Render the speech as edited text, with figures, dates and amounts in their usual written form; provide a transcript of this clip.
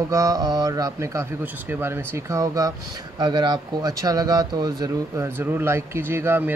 होगा और आपने काफ़ी कुछ उसके बारे में सीखा होगा। अगर आपको अच्छा लगा तो ज़रूर ज़रूर लाइक कीजिएगा।